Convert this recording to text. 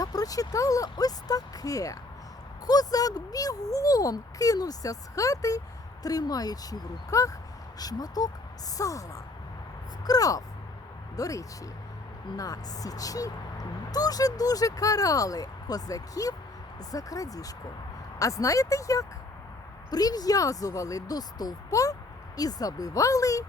Прочитала ось таке. Козак бігом кинувся з хати, тримаючи в руках шматок сала. Вкрав. До речі, на Січі дуже-дуже карали козаків за крадіжку. А знаєте як? Прив'язували до стовпа і забивали.